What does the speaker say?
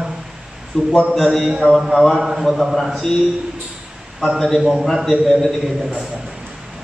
Support dari kawan-kawan anggota fraksi Partai Demokrat DPRD DKI Jakarta.